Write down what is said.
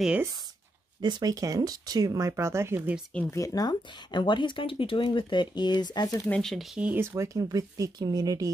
This weekend to my brother who lives in Vietnam, and what he's going to be doing with it is, as I've mentioned, he is working with the community.